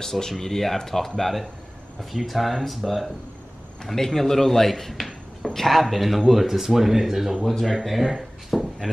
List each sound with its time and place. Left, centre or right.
0.0 s speech: centre
2.5 s speech: centre
3.8 s speech: centre
7.6 s speech: centre